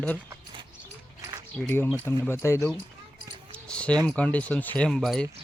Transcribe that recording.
વિડીયોમાં તમને બતાવી દઉં. Same condition, same bike.